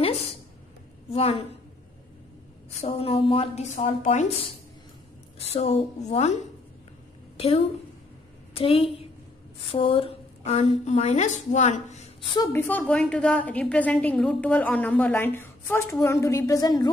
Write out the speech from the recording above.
Minus 1. So now mark these all points. So 1, 2, 3, 4 and minus 1. So before going to the representing root 12 on number line, first we want to represent root.